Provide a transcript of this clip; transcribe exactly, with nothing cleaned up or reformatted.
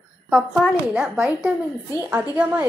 பப்பாளியில் vitamin C அதிகமாக.